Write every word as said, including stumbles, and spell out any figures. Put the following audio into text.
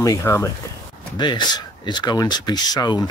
Me hammock. This is going to be sown.